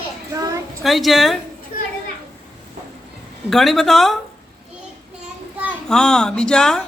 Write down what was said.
કઈ છે? ગણી બતાવો. હા, બીજા.